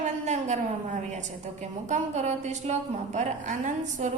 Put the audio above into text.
વંદન કરવામાં આવ્યા છે? તો કે મુકમ કરોતિ શ્લોકમાં પર આનંદ સ્વરૂપ.